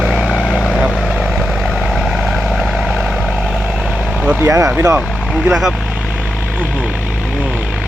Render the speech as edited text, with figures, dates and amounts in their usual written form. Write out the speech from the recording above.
ครับ รถเอียงอ่ะพี่น้องนี่แหละครับ อื้อหือ